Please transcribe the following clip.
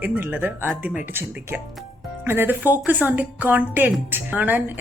എന്നുള്ളത് ആദ്യമായിട്ട് ചിന്തിക്കുക. അതായത് focus on the content. കാണാൻ.